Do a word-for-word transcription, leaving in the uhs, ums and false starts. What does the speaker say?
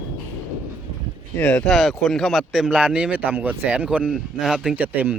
เนี่ยถ้าคนเข้ามาเต็มลานนี้ไม่ต่ำกว่าแสนคนนะครับ ถึงจะเต็ม